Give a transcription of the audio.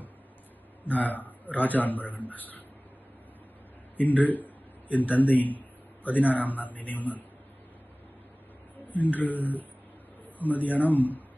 நான் ராஜா அன்பழகன் பேசுகிறேன். இன்று என் தந்தையின் 16ஆம் நாள் நினைவு நாள். இன்று மதியானம்.